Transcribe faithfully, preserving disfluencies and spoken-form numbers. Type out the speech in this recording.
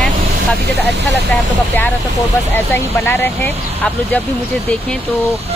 काफ़ी ज़्यादा अच्छा लगता है। आप लोग का प्यार और सपोर्ट बस ऐसा ही बना रहे। आप लोग जब भी मुझे देखें तो।